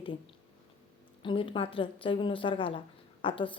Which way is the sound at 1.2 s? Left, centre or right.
Left.